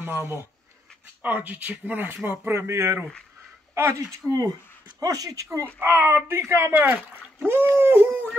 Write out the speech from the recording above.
Mámo, Adíček náš má premiéru. Adičku, hošičku a dýcháme. Uhu.